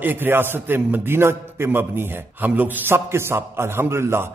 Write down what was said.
एक रियासत मदीना पे मबनी है। हम लोग सब के सब अल्हम्दुलिल्लाह।